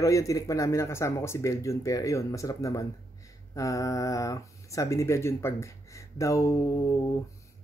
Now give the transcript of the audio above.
Pero yun, tinikman namin ang kasama ko si Beljun. Pero yun, masarap naman. Sabi ni Beljun, pag daw